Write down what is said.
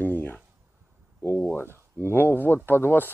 Меня. Вот. Но вот под